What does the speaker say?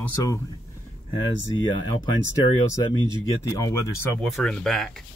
Also has the Alpine stereo, so that means you get the all-weather subwoofer in the back.